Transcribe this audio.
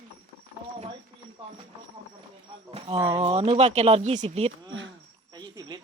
พอไว้ปีนตอนที่เขาทำกำแพงบ้านหลวง อ๋อ นึกว่าแกลลอน20 ลิตร แต่20 ลิตร